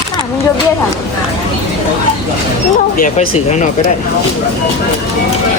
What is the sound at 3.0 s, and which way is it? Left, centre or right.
Speech, left.